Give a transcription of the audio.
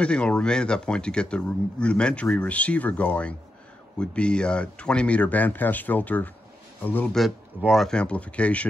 Only thing that will remain at that point to get the rudimentary receiver going would be a 20-meter bandpass filter, a little bit of RF amplification.